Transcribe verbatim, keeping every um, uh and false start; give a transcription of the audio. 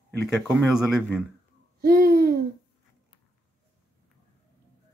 Ele quer comer os alevinos. Hum.